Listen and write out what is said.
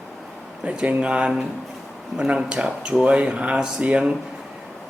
ไม่ใช่งาน มานั่งฉาบฉวยหาเสียง